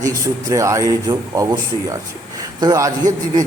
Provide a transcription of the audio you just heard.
সূত্রে আয়ের যোগ অবশ্যই আছে। তবে আজকের দিনে।